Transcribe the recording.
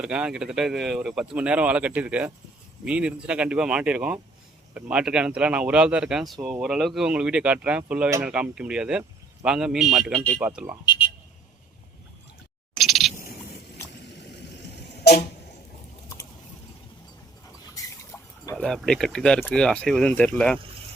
இருக்கேன். கிட்டத்தட்ட இது ஒரு 10 மணி நேரம் வலை கட்டியிருக்கு. மீன் இருந்துச்சுன்னா கண்டிப்பாக மாட்டியிருக்கோம். பட் மாட்டிருக்கானத்தில் நான் ஒரு ஆள் தான் இருக்கேன். ஸோ ஓரளவுக்கு உங்களுக்கு வீடியோ காட்டுறேன், ஃபுல்லாகவே என்னால் காமிக்க முடியாது. வாங்க மீன் மாட்டிருக்கான்னு போய் பார்த்துடலாம். வலை அப்படியே கட்டி தான் இருக்குது, அசைவதுன்னு தெரில.